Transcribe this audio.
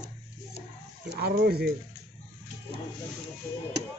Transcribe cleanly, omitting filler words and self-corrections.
العروسي.